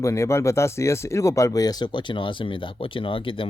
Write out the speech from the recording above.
네 발브, 다섯, 여섯, 일곱 발브에서 꽃이 나왔습니다. 꽃이 나왔기 때문에.